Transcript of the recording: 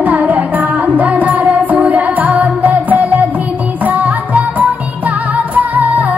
നരകാന്ത നരസുരകാന്ത ജലധി Nishantha മുനികാന്ത.